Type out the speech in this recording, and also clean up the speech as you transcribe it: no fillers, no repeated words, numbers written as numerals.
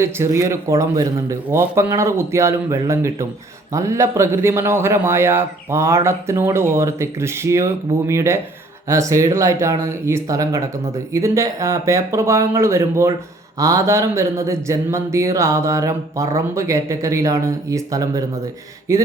ചെറിയൊരു കുളം വരുന്നുണ്ട്. ഓപ്പൺ കിണർ കുത്തിയാലും വെള്ളം കിട്ടും. നല്ല പ്രകൃതി മനോഹരമായ പാടത്തിനോട് ഓർത്ത് കൃഷി ഭൂമിയുടെ സൈഡിലായിട്ടാണ് ഈ സ്ഥലം കിടക്കുന്നത്. ഇതിന്റെ പേപ്പർ ഭാഗങ്ങൾ വരുമ്പോൾ ആധാരം വരുന്നത് ജന്മന്തീർ ആധാരം പറമ്പ് കാറ്റഗറിയിലാണ് ഈ സ്ഥലം വരുന്നത്.